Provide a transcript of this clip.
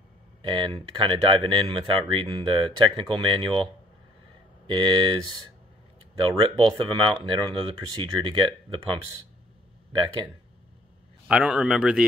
and kind of diving in without reading the technical manual is they'll rip both of them out and they don't know the procedure to get the pumps back in. I don't remember the